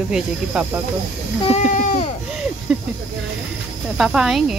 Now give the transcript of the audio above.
भेजेगी पापा को। पापा आएंगे।